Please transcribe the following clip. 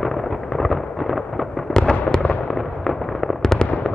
(no speech)